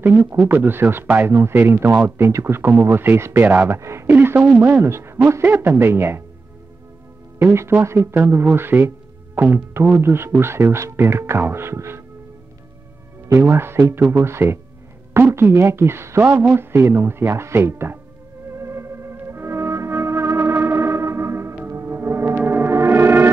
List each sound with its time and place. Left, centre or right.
0.0 s speech: right
3.4 s speech: right
3.7 s speech: right
4.8 s speech: right
7.3 s speech: right
13.3 s speech: right
18.5 s music: right